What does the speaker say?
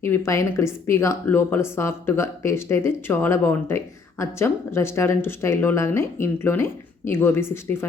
ఇవి పైన క్రిస్పీగా, లోపల సాఫ్ట్గా, టేస్ట్ అయితే చాలా బాగుంటాయి. అచ్చం రెస్టారెంట్ స్టైల్లో లాగానే ఇంట్లోనే ఈ గోబీ 65.